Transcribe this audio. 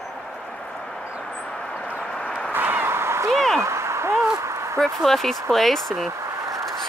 Yeah, well, we're at Fluffy's place, and she